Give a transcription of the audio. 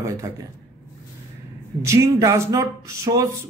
হয়ে থাকে। Zinc does not shows.